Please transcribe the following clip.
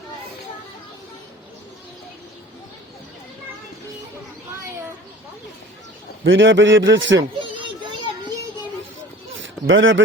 Hayır. Beni ebeleyebilirsin. Ben.